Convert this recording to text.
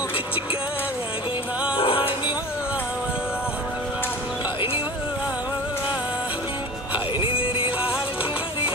खिच के ले गई ना। हाय नी वल्ला वल्ला, हाय नी वल्ला वल्ला, हाय नी तेरी लाल।